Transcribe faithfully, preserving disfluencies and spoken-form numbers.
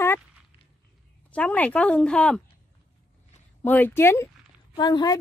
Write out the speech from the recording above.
Hết. Giống này có hương thơm. mười chín Vân Huế.